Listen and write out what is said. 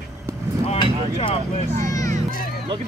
All right, good job, Liz. Look at